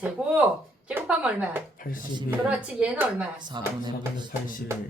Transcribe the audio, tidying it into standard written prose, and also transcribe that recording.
제곱. 제곱하면 얼마야? 81. 그렇지. 얘는 얼마야? 4분의 4분의 81.